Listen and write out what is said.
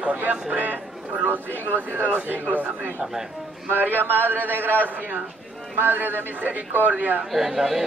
Siempre, por los siglos y de los siglos. Amén. Amén. María, Madre de Gracia, Madre de Misericordia. En la vida.